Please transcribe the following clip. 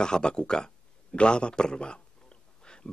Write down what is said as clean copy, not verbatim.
Habakuka, glava prva.